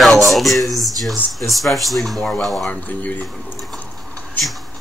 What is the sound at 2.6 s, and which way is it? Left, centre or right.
Speech, left.